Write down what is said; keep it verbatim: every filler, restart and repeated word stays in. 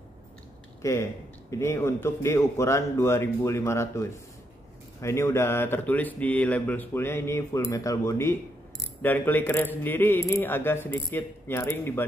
Oke, ini untuk di ukuran dua ribu lima ratus. Nah, ini udah tertulis di label spoolnya, ini full metal body. Dan klikernya sendiri ini agak sedikit nyaring dibanding.